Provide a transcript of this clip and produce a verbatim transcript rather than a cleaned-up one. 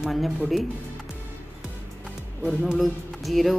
മഞ്ഞൾപ്പൊടി, ഒരു നുള്ളു ജീരകം.